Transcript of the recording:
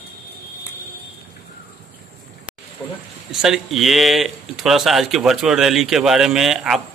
Sir, ये थोड़ा सा आज के वर्चुअल रैली के बारे में आप।